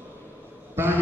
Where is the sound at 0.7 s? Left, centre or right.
Right.